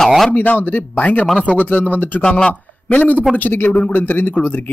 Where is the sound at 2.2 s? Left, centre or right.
Left.